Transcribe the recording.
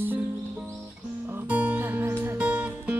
수 없다.